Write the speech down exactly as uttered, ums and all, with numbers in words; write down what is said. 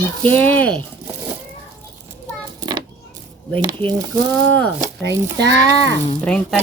Twenty. Twenty-five. Treinta. thirty.